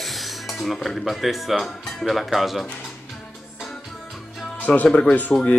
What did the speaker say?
Una prelibatezza della casa. Sono sempre quei sughi.